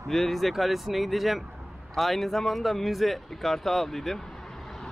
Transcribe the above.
Bir de Rize Kalesi'ne gideceğim. Aynı zamanda müze kartı aldıydım.